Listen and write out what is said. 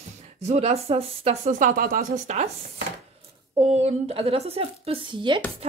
So, das ist das. Und also das ist ja bis jetzt